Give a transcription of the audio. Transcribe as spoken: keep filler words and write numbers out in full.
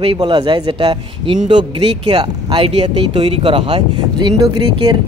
বলা যায়, যেটা ইন্ডো গ্রিক আইডিয়াতেই তৈরি করা হয়। ইন্ডো গ্রিকের।